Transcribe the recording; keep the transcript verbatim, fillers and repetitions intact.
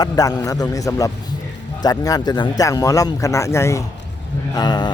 วัดดังนะตรงนี้สำหรับ จัดงานจะหนังจ้างหมอลำคณะใหญ่ อ่า